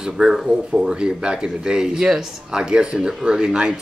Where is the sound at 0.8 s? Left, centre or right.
Centre.